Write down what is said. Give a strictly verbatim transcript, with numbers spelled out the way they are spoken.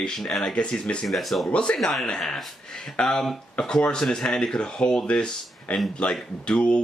And I guess he's missing that silver. We'll say nine and a half. Um, of course, in his hand, he could hold this and like dual.